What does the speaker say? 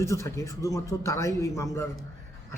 থাকে, শুধুমাত্র তারাই ওই মামলার।